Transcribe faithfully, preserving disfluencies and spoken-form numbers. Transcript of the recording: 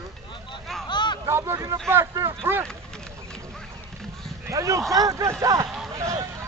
Stop looking in the backfield, Chris. Now you good, good shot.